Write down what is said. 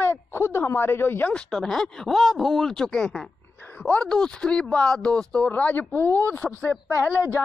खुद हमारे जो यंगस्टर हैं वो भूल चुके हैं। और दूसरी बात दोस्तों, राजपूत सबसे पहले।